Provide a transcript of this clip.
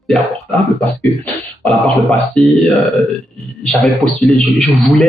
C'est abordable parce que, voilà, par le passé, j'avais postulé, je voulais.